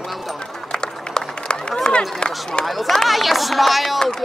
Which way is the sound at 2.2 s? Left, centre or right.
Left.